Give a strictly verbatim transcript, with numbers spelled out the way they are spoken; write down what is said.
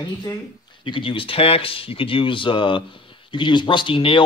Anything. You could use tacks. You could use, uh, you could use rusty nail.